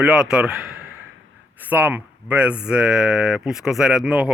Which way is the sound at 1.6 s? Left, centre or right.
Right.